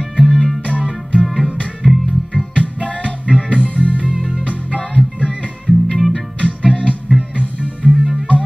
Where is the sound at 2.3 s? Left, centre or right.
Left.